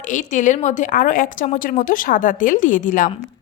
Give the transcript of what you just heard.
এই তেলের মধ্যে আরও 1 চামচের মতো সাদা তেল দিয়ে দিলাম।